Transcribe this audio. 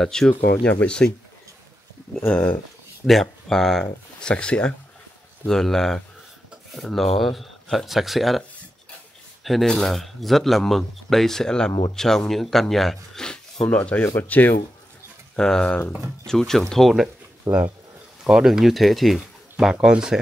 Chưa có nhà vệ sinh đẹp và sạch sẽ, rồi là nó sạch sẽ đấy. Thế nên là rất là mừng. Đây sẽ là một trong những căn nhà. Hôm nọ cháu Hiệp có trêu chú trưởng thôn đấy là có được như thế thì bà con sẽ.